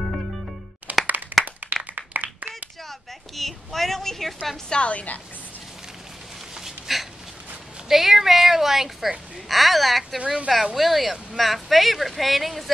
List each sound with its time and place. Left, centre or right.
0.9 s clapping: right
2.9 s a sound: centre
4.6 s a woman's voice: left
6.5 s a sound: centre
7.9 s speech: centre
10.1 s a woman's voice: centre
10.5 s speech: centre